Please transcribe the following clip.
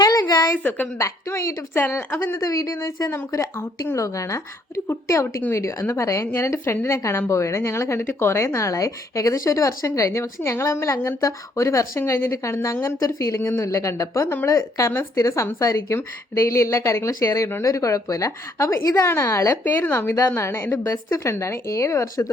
Hello guys, welcome back to my YouTube channel. അപ്പോൾ ഇന്നത്തെ video എന്ന് വെച്ചാൽ നമുക്കൊരു ഔട്ടിംഗ് വ്ലോഗാണ്. ഒരു കുട്ടി ഔട്ടിംഗ് വീഡിയോ എന്ന് പറയാൻ. ഞാൻ എന്റെ ഫ്രണ്ടിനെ കാണാൻ പോവുകയാണ്. ഞങ്ങൾ കണ്ടിട്ട് കുറേ നാളായി, ഏകദേശം ഒരു വർഷം കഴിഞ്ഞ്. പക്ഷെ ഞങ്ങൾ തമ്മിൽ അങ്ങനത്തെ ഒരു വർഷം കഴിഞ്ഞിട്ട് കാണുന്ന അങ്ങനത്തെ ഒരു ഫീലിംഗ് ഒന്നും ഇല്ല കണ്ടപ്പോൾ. നമ്മൾ കാരണം സ്ഥിരം സംസാരിക്കും, ഡെയിലി എല്ലാ കാര്യങ്ങളും ഷെയർ ചെയ്യുന്നതുകൊണ്ട് ഒരു കുഴപ്പമില്ല. അപ്പോൾ ഇതാണ് ആൾ, പേര് നമിത എന്നാണ്. എന്റെ ബെസ്റ്റ് ഫ്രണ്ടാണ്. 7 വർഷത്തെ.